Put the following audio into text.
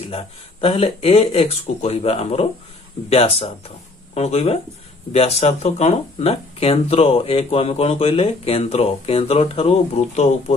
ତାହେଲେ ଏ ଏକ୍ସ କୁ କହିବା ଆମର ବ୍ୟାସାର୍ଦ୍ଧ। କଣ କହିବା? ବ୍ୟାସାର୍ଦ୍ଧ କଣ ନା କେନ୍ଦ୍ର। ଏ କୁ ଆମେ କଣ କହିଲେ? କେନ୍ଦ୍ର। କେନ୍ଦ୍ର ଠାରୁ ବୃତ୍ତ ଉପରେ।